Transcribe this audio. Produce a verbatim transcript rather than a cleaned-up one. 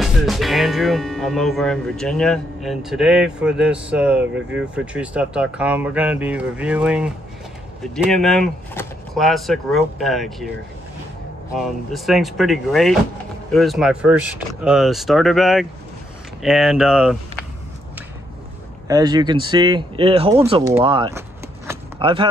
This is Andrew. I'm over in Virginia, and today for this uh, review for tree stuff dot com, we're going to be reviewing the D M M Classic Rope Bag here. Um, this thing's pretty great. It was my first uh, starter bag, and uh, as you can see, it holds a lot. I've had